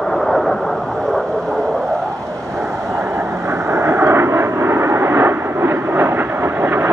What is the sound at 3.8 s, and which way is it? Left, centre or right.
Vehicle, right.